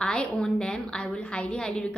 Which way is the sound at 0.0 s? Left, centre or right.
Centre.